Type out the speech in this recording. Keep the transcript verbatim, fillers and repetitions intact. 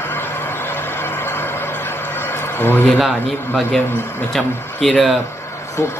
Oh yelah, ni bahagian macam kira food.